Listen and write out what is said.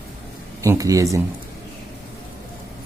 Increasing.